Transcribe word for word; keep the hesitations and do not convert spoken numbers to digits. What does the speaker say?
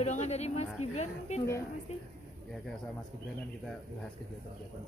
Dorongan dari Mas Gibran mungkin Mesti. Ya, kayak sama Mas Gibran kan kita bahas kegiatan-kegiatan.